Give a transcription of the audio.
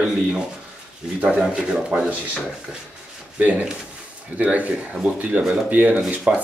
Lino, evitate anche che la paglia si secca. Bene, io direi che la bottiglia è bella piena, di spazi.